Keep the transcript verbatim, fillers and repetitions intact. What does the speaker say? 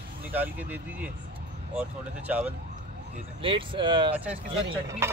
निकाल के दे दीजिए और थोड़े से चावल दे दें। प्लेट्स। अच्छा, इसके साथ चटनी।